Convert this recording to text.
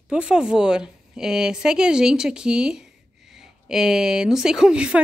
Por favor, segue a gente aqui. Não sei como que faz.